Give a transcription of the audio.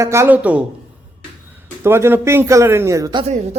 কালো তো, তোমার জন্য পিঙ্ক কালারের নিয়ে আসবো, তাড়াতাড়ি এসো।